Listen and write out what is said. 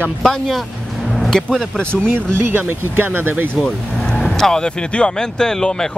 Campaña que puede presumir Liga Mexicana de Béisbol. No, definitivamente lo mejor.